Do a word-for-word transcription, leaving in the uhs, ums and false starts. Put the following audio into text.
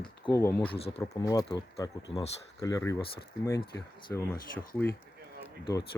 Додатково можу запропонувати, от так от у нас кольори в асортименті. Це у нас чохли до цього.